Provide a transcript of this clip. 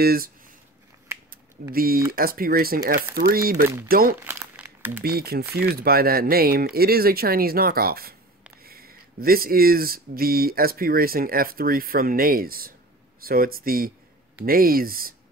Is the SP Racing F3, but don't be confused by that name. It is a Chinese knockoff. This is the SP Racing F3 from Naze. So it's the Naze.